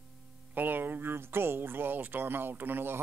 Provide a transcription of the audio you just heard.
Hello, you've called whilst I'm out on another.